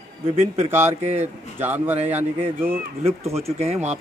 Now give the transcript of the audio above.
विभिन्न प्रकार के जानवर हैं, यानी कि जो विलुप्त हो चुके हैं वहाँ।